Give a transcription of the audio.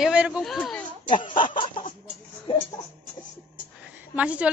এরকম মাসি চলে।